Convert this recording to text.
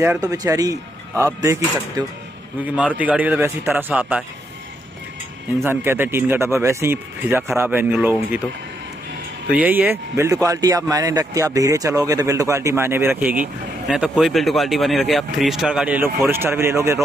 यार तो बेचारी आप देख ही सकते हो, क्योंकि मारुति गाड़ी में तो वैसे ही तरस आता है इंसान, कहते हैं टीन का डब्बा, वैसे ही फिजा खराब है इन लोगों की। तो यही है, बिल्ड क्वालिटी आप मायने रखते हैं, आप धीरे चलोगे तो बिल्ड क्वालिटी मायने भी रखेगी, नहीं तो कोई बिल्ड क्वालिटी मायने रखे। आप 3 स्टार गाड़ी ले लो, 4 स्टार भी ले लोगे।